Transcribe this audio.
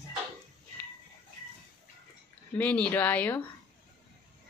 Main hero आयो।